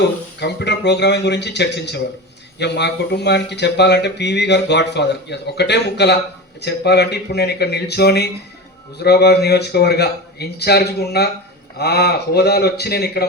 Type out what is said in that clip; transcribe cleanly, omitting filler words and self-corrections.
Computer programming గురించి చర్చించేవారు. ఇక మా కుటుంబానికి చెప్పాలంటే పివి గారు గాడ్ ఫాదర్. ఒకటే ముక్కల చెప్పాలంటే ఇప్పుడు నేను ఇక్కడ నిల్చొని హుజురాబాద్ నియోజకవర్గ ఇన్ఛార్జ్గా ఉన్న ఆ హోదాలు వచ్చి నేను ఇక్కడ.